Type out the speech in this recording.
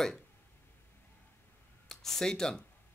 Satan.